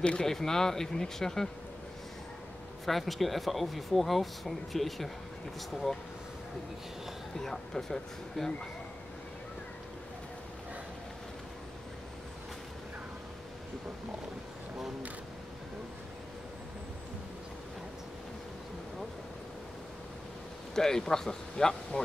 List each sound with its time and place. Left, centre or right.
0.0 s speech: left
0.3 s speech: centre
2.8 s speech: centre
7.3 s speech: centre
20.7 s speech: centre